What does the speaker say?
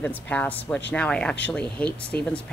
Pass, which now I actually hate Stevens